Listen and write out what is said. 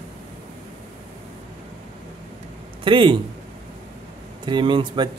3. 3 means